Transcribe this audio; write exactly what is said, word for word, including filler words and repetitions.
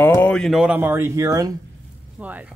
Oh, you know what I'm already hearing? What?